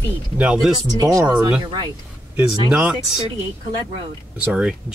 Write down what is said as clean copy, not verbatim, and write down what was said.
Now this barn is not 9638 Collette Road. Sorry,